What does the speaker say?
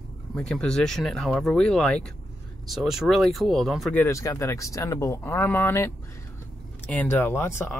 We can position it however we like. So it's really cool. Don't forget it's got that extendable arm on it and lots of